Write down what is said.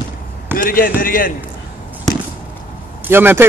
Do it again, do it again. Yo, man, pay.